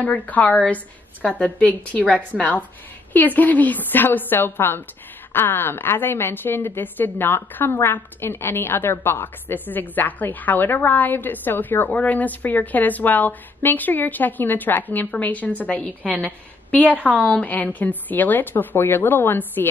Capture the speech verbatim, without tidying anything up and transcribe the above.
Hundred cars. It's got the big T-Rex mouth. He is gonna be so, so pumped. Um, as I mentioned, this did not come wrapped in any other box. This is exactly how it arrived. So if you're ordering this for your kid as well, make sure you're checking the tracking information so that you can be at home and conceal it before your little ones see